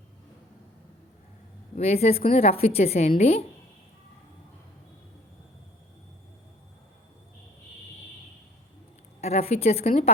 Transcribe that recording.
వేసేసుకుని రఫ్ ఇచ్చేసేయండి. రఫ్ ఇచ్చేసుకుని.